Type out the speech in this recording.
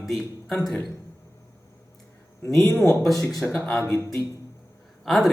ಅಂತ ಹೇಳಿ. ನೀನು ಒಬ್ಬ ಶಿಕ್ಷಕ ಆಗಿದ್ದಿ. ಆದರೆ.